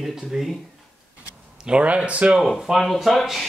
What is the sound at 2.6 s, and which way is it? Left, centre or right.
Speech, centre.